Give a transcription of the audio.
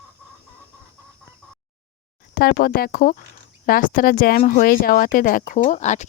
তারপর দেখো রাস্তাটা জ্যাম হয়ে যাওয়াতে দেখো আটকে।